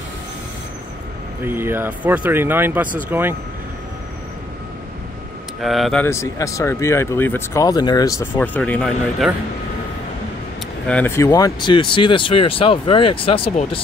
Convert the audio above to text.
The 439 bus is going. That is the SRB, I believe it's called, and there is the 439 right there. And if you want to see this for yourself, very accessible. Just